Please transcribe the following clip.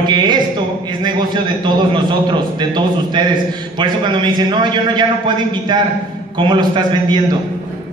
Porque esto es negocio de todos nosotros, de todos ustedes. Por eso cuando me dicen, no, yo no, ya no puedo invitar, ¿cómo lo estás vendiendo?